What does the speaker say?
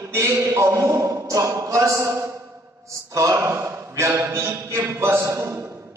તે અમુક ચોક્કસ સ્થળ, વ્યક્તિ કે વસ્તુ.